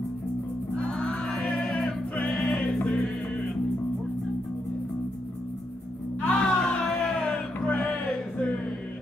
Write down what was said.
I am crazy. I am crazy.